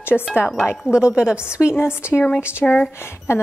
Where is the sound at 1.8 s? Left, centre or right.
Left.